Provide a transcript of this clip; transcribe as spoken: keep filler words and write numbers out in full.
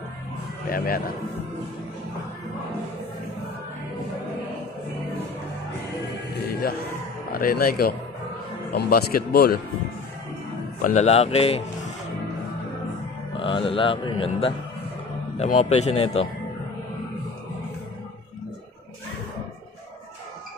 Maya maya na. Iya, arena ikaw. Pang basketball. Panlalaki. Ah, lalaki, ganda. Yung mga presyo nito.